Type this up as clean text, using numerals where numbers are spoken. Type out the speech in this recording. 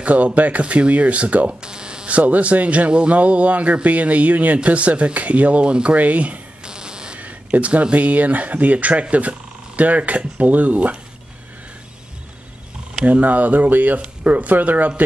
Back a few years ago. So this engine will no longer be in the Union Pacific yellow and gray. It's going to be in the attractive dark blue. And there will be a further update.